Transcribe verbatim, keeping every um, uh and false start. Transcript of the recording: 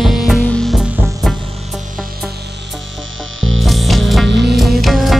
So neither.